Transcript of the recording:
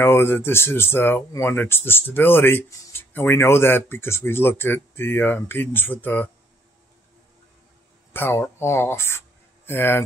Know that this is the one that's the stability, and we know that because we looked at the impedance with the power off. And